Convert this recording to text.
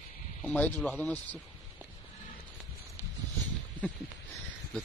هم هيجروا لوحدهم يا يوسف، سيبهم.